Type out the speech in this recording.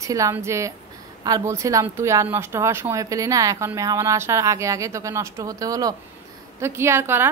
ছিলাম যে আর বলছিলাম তুই আর নষ্ট হওয়ার সময় পেলি না, এখন মেহমান আসার আগে আগে তোকে নষ্ট হতে হলো। তো কি আর করার।